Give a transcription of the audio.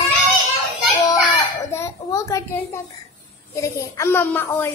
वो उधर वो कर्टन तक। ये देखिए अब मम्मा और।